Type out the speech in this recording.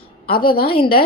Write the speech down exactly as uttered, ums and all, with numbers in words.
அதை தான் இந்த.